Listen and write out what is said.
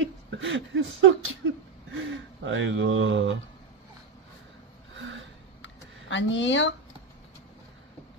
So cute. 아이고. 아니에요?